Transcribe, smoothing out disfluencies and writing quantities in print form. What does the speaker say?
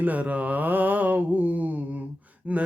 రావు.